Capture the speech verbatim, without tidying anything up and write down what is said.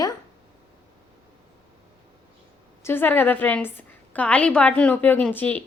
చూసారు కదా ఫ్రెండ్స్, ఖాళీ బాటిల్ని ఉపయోగించి.